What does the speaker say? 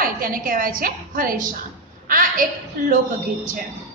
તેને કહેવાય છે હરેશા. આ એક લોકગીત છે.